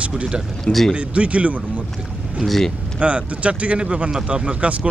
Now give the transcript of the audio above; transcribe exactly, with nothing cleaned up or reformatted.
কোটি টাকা, জি। মানে দুই কিলোমিটার মধ্যে। জি। হ্যাঁ, তো চারটিখানি ব্যাপার না তো আপনার কাজ।